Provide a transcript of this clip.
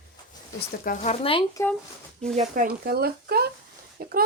Ось таке гарненьке, м'якеньке, легке. Якраз.